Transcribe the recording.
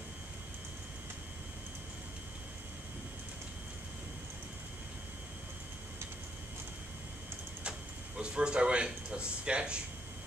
Was first I went to sketch.